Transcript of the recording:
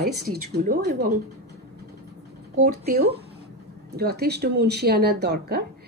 স্টিচগুলো এবং করতেও যথেষ্ট মুন্সিয়ানার দরকার।